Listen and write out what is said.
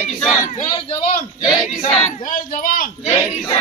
జై జవాన్, జై కిసాన్, జై జవాన్, జై కిసాన్.